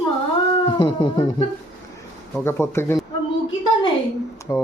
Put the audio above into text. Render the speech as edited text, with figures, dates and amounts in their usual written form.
ওকে প্রত্যেকদিন মুখই তো নেই।